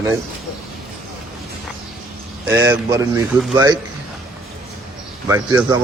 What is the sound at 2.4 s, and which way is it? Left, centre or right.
Speech, centre.